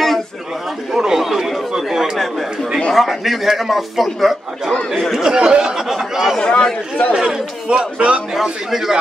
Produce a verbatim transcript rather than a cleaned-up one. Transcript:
Hold on. What the fuck going on? Uh-huh. Niggas had M I fucked up. Fucked up. When I say niggas, I